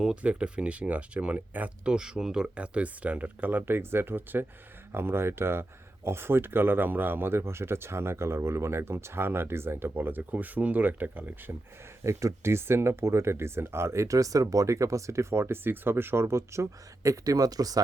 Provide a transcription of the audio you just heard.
Smoothly একটা finishing আসছে, মানে এত সুন্দর, এত স্ট্যান্ডার্ড। কালারটা এক্স্যাক্ট হচ্ছে, আমরা এটা off white colour, আমরা আমাদের ভাষায় এটা ছানা কালার বলি, মানে একদম ছানা ডিজাইনটা বলা যায়। খুব সুন্দর একটা কালেকশন, একটু ডিসেন্ট না, পুরো এটা ডিসেন্ট। আর এই ড্রেসের বডি ক্যাপাসিটি 46 হবে সর্বোচ্চ, একটি মাত্র।